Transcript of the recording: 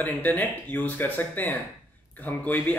Internet use कर सकते हैं। हम कोई भी।